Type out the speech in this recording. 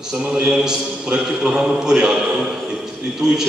Саме наявність в проєкті програми порядку і тої.